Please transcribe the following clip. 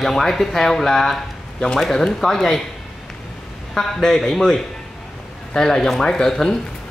Dòng máy tiếp theo là dòng máy trợ thính có dây HD70. Đây là dòng máy trợ thính.